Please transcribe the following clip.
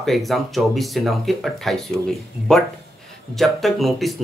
Exam 24 से ना होकर 28 से हो गई। बट जब तक नोटिस